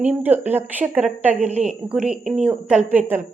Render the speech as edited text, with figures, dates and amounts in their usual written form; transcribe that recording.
ನಿಮ್ಮದು ಲಕ್ಷ್ಯ ಕರೆಕ್ಟಾಗಿರಲಿ, ಗುರಿ ನೀವು ತಲುಪೇ.